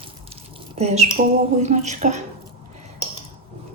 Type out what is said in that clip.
Теж половиночка.